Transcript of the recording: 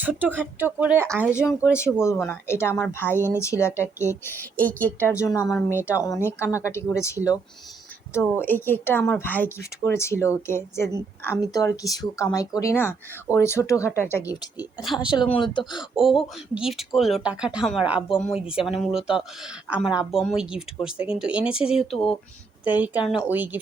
ছোট্টখাট্ট করে আয়োজন করেছি বলবো না, এটা আমার ভাই এনেছিল একটা কেক। এই কেকটার জন্য আমার মেয়েটা অনেক কান্নাকাটি করেছিল। তো এই কেকটা আমার ভাই গিফট করেছিল ওকে, যে আমি তো আর কিছু কামাই করি না, ওরে ছোটোখাটো একটা গিফট দিই। আসলে মূলত ও গিফট করলো, টাকাটা আমার আব্বু আম্মুই দিছে, মানে মূলত আমার আব্বু আম্মুই গিফট করছে, কিন্তু এনেছে যেহেতু ও, তো এই কারণে ওই গিফট।